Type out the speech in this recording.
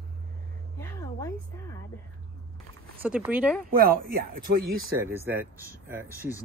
Yeah, why is that? So the breeder? Well, yeah, it's what you said, is that she's